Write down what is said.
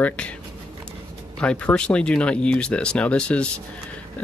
I personally do not use this. Now this is